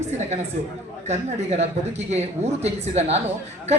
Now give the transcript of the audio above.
ಕನಸು. ಕನ್ನಡಿಗರ ಬದುಕಿಗೆ ಊರು ತ್ಯಜಿಸಿದ ನಾನು.